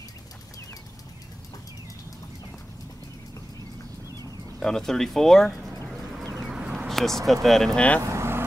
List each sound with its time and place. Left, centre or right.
4.6 s speech: centre
5.9 s vehicle: centre
6.5 s a sound: centre
6.9 s speech: centre
8.0 s vehicle: right